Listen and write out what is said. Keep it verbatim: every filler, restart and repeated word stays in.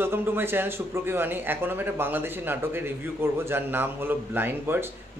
Welcome to my channel Supro Ki Bani. এখন আমি একটা বাংলাদেশি নাটকের রিভিউ করব যার নাম হলো ব্লাইন্ড বার্ডস।